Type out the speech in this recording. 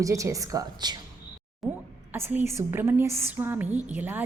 పూజ చేసుకోవచ్చు. అసలు ఈ సుబ్రహ్మణ్య స్వామి ఎలా